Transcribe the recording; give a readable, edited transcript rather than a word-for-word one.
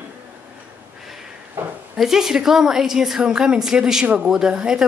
А здесь реклама 80th Homecoming следующего года. Это